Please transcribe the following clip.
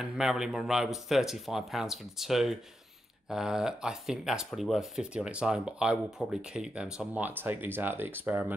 Marilyn Monroe was £35 for the two. I think that's probably worth 50 on its own, but I will probably keep them, so I might take these out of the experiment.